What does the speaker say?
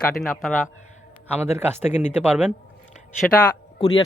Cutting আপনারা আমাদের কাছ থেকে নিতে পারবেন। সেটা কুরিয়ার।